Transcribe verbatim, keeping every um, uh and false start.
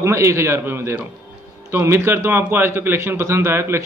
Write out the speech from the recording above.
मैं एक हज़ार रुपये में दे रहा हूँ। तो उम्मीद करता हूँ आपको आज का कलेक्शन पसंद आया। कलेक्शन।